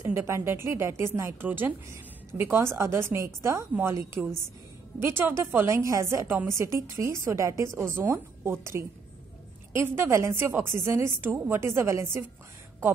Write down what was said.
Independently, that is nitrogen, because others makes the molecules. Which of the following has the atomicity 3? So that is ozone, O3. If the valency of oxygen is 2, what is the valency of copper?